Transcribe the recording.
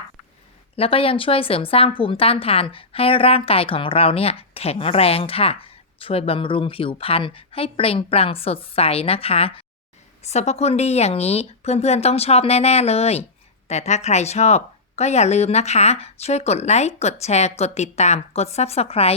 แล้วก็ยังช่วยเสริมสร้างภูมิต้านทานให้ร่างกายของเราเนี่ยแข็งแรงค่ะ ช่วยบำรุงผิวพรรณให้เปล่งปลั่งสดใสนะคะ สรรพคุณดีอย่างนี้เพื่อนๆต้องชอบแน่ๆเลย แต่ถ้าใครชอบก็อย่าลืมนะคะ ช่วยกดไลค์ กดแชร์ กดติดตาม กด Subscribe